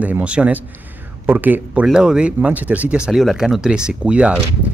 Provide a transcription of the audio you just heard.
Emociones, porque por el lado de Manchester City ha salido el arcano 13, cuidado.